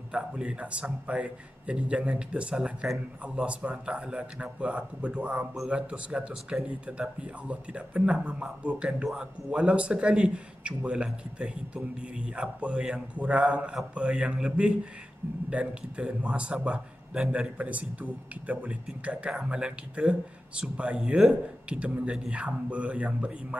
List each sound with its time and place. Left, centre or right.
0.1 s a man's voice: centre
19.3 s a man's voice: centre